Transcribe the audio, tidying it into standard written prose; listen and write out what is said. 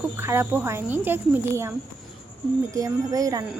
খুব খারাপও হয়নি, জাস্ট মিডিয়ামভাবেই রান্না।